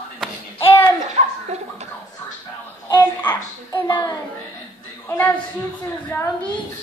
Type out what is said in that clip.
And I was shooting some zombies.